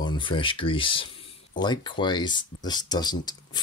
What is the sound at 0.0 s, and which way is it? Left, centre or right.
Speech, centre.